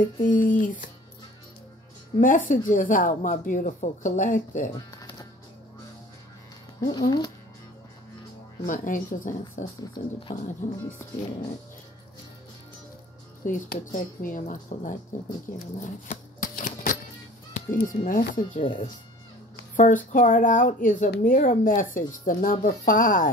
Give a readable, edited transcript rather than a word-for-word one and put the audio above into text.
Get these messages out, my beautiful collective. My angels, ancestors, and divine Holy Spirit. Please protect me and my collective and give us these messages. First card out is a mirror message, the number 5.